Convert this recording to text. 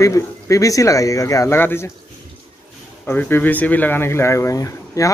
PVC लगाइएगा क्या? लगा दीजिए। अभी PVC भी लगाने के लिए आए हुए हैं यहाँ।